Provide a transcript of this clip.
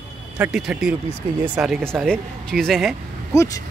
30-30 rupees के ये सारे के सारे चीज़ें हैं। कुछ।